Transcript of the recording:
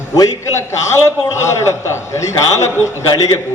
ಒಯ್ಕಲ ಕಾಲ ಕೂಡುದು ಬರಡತ್ತ ಕಾಲ ಗಳಿಗೆ.